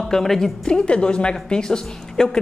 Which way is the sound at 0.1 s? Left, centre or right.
Centre.